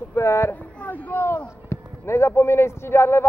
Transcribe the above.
Super. Nezapomínej střídat levá.